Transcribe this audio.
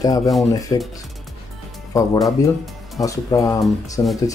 Avea un efect favorabil asupra sănătății.